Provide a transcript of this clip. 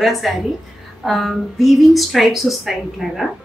Sari weaving stripes వస్తాయి ఇట్లాగా.